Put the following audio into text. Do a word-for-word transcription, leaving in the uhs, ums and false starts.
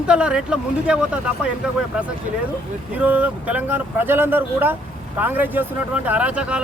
ఇంతలా రేట్ల ముందుకే పోతా తప్ప వెనుక పోయే ప్రసక్తి లేదు. ఈరోజు తెలంగాణ ప్రజలందరూ కూడా కాంగ్రెస్ చేస్తున్నటువంటి అరాచకాల.